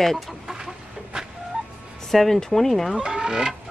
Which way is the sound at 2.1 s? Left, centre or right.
Centre.